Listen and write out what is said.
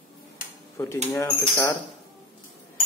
Bodinya besar.